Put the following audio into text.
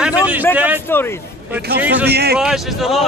Don't make up stories. But Jesus Christ is alive.